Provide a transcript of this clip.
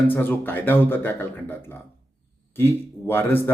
जो कायदा होता त्या कालखंडातला की वारसदार.